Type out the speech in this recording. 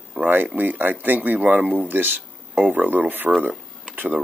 Right? I think we want to move this over a little further to the